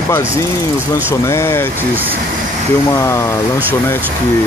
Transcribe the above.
Barzinhos, lanchonetes, tem uma lanchonete que